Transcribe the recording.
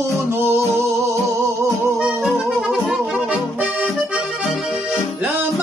La.